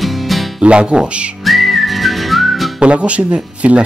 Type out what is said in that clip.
Λαγός. Ο λαγός είναι